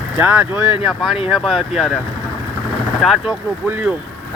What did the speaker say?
જ્યાં જોઈએ ત્યાં પાણી હે ભાઈ. અત્યારે ચાર ચોકનું પુલિયું.